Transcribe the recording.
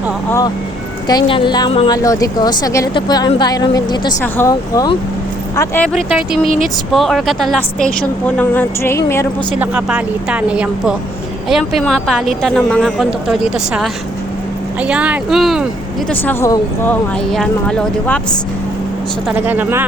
Oo. Ganyan lang, mga lodi ko. So, ganito po yung environment dito sa Hong Kong. At every 30 minutes po or kata last station po ng train, meron po silang kapalitan. Ayan po. Ayan po yung mga palitan ng mga konduktor dito sa, ayan, dito sa Hong Kong. Ayan, mga Lodi Waps. So talaga naman.